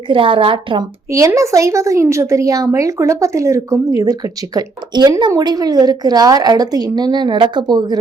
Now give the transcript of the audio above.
இருக்கிறாரா ட்ரம்ப்? என்ன செய்வது என்று தெரியாமல் குழப்பத்தில் இருக்கும் எதிர்க்கட்சிகள். என்ன முடிவில் இருக்கிறார்? அடுத்து என்னென்ன நடக்க போகிறது?